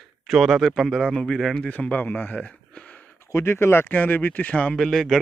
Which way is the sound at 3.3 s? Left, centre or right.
Left.